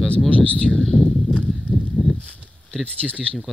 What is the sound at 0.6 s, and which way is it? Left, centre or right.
Speech, centre.